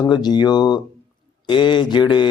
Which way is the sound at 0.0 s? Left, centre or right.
Centre.